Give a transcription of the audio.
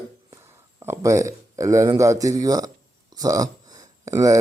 അപ്പം എല്ലാവരും കാത്തിരിക്കുക. എല്ലാവരും.